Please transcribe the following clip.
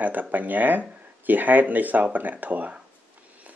ហៅថាបញ្ញាជាហេតុនៃសោភណធម៌។